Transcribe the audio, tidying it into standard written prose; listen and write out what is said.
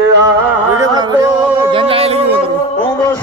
Video बनाओ, video.